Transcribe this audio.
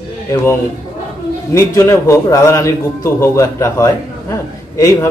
এবং নির্জনে ভোগ, রাধারানীর গুপ্ত ভোগ একটা হয়। হ্যাঁ, এইভাবে।